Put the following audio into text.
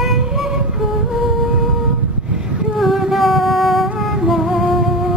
Through the night.